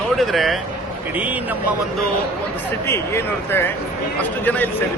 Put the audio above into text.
ನೋಡಿದ್ರೆ ಇಡೀ ನಮ್ಮ ಒಂದು ಒಂದು ಸಿಟಿ ಏನಿರುತ್ತೆ, ಅಷ್ಟು ಜನ ಇಲ್ಲಿ ಸೇರಿದ್ದಾರೆ.